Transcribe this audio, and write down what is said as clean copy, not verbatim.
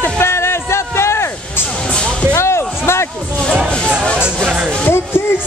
The fat ass up there! Oh, smack him! That's gonna hurt. 15.